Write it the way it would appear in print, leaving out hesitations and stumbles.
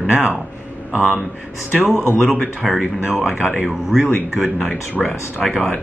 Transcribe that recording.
Now, still a little bit tired, even though I got a really good night's rest. I got